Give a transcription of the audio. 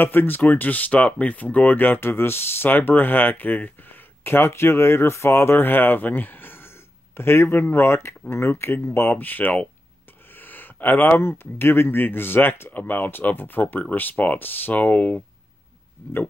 Nothing's going to stop me from going after this cyber hacking, calculator father having, Haven Rock nuking bombshell. And I'm giving the exact amount of appropriate response, so nope.